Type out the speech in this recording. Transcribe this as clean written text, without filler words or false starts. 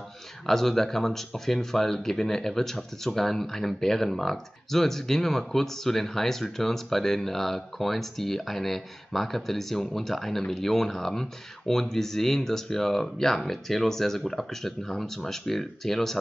Also da kann man auf jeden Fall Gewinne erwirtschaften, sogar in einem Bärenmarkt. So, jetzt gehen wir mal kurz zu den Highest Returns bei den Coins, die eine Marktkapitalisierung unter einer Million haben. Und wir sehen, dass wir ja mit Telos sehr, sehr gut abgeschnitten haben. Zum Beispiel Telos hat